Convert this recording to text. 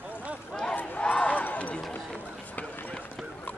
Gidiyoruz.